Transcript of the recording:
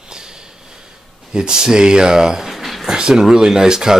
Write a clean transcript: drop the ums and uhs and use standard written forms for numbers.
It's in really nice